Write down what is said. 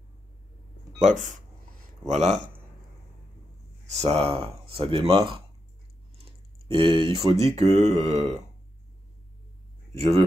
Paf, voilà, ça démarre. Et il faut dire que je veux